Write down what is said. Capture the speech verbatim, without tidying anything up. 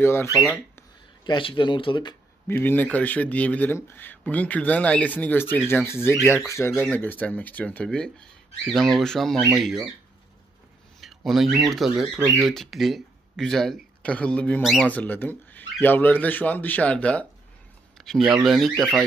Falan. Gerçekten ortalık birbirine karışıyor diyebilirim. Bugün Kürdan'ın ailesini göstereceğim size. Diğer kuşlardan da göstermek istiyorum tabii. Kürdan Baba şu an mama yiyor. Ona yumurtalı, probiyotikli, güzel, tahıllı bir mama hazırladım. Yavruları da şu an dışarıda. Şimdi yavrularını ilk defa